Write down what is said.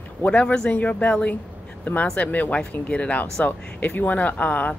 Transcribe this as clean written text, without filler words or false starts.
Whatever's in your belly, the Mindset Midwife can get it out. So if you want to